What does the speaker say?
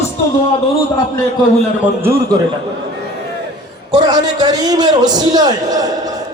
দোয়া দরুদ আপনি কবুল আর মঞ্জুর করে নেন। কোরআনে কারীমের ওসিলায়।